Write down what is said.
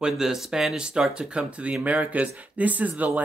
When the Spanish start to come to the Americas, this is the